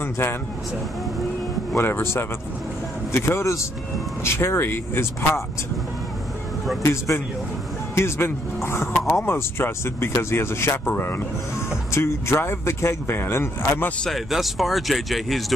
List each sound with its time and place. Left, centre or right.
0.0 s speech: left
1.8 s speech: left
6.8 s speech: left
10.9 s speech: left
14.3 s speech: centre